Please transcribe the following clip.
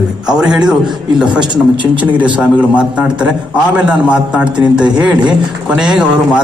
ಅವರು ಹೇಳಿದರು, ಇಲ್ಲ, ಫಸ್ಟ್ ನಮ್ಮ ಚುಂಚನಗಿರಿ ಸ್ವಾಮಿಗಳು ಮಾತನಾಡ್ತಾರೆ, ಆಮೇಲೆ ನಾನು ಮಾತನಾಡ್ತೀನಿ ಅಂತ ಹೇಳಿ ಕೊನೆಗೆ ಅವರು.